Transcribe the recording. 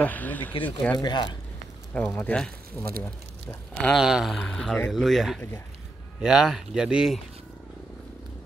Ini dikirim ke BPH. Oh, mati ya. Mati. Ah, haleluya. Ya, jadi.